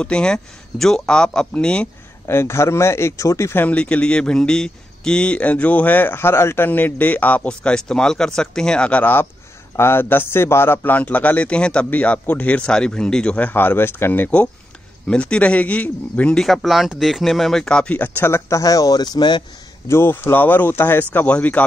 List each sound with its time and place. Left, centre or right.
0.0 s a man's voice: centre
2.2 s speech: left
3.6 s a man's voice: centre
7.4 s a man's voice: centre; by 14.3 s left
15.0 s a man's voice: centre
16.3 s speech: centre; by 18.4 s left
18.5 s speech: left
19.9 s a man's voice: left